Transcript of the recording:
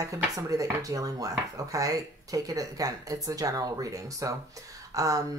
That could be somebody that you're dealing with, okay? Take it, again, it's a general reading. So,